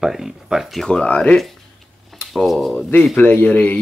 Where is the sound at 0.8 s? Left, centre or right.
Left.